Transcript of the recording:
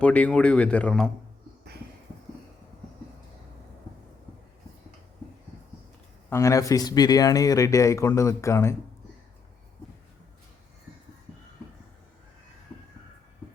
പൊടിയും കൂടി വിതറണം. അങ്ങനെ ഫിഷ് ബിരിയാണി റെഡി ആയിക്കൊണ്ട് നിൽക്കുകയാണ്.